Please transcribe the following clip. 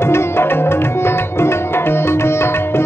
(no speech)